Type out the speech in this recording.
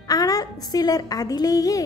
ஆனால் சிலர் அதிலேயே